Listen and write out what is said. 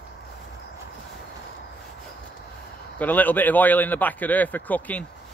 Got a little bit of oil in the back of there for cooking.